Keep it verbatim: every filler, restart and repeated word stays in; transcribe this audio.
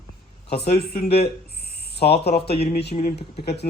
Kasa üstünde sağ tarafta yirmi iki milim Picatinny.